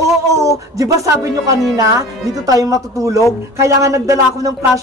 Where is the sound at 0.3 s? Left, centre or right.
Right.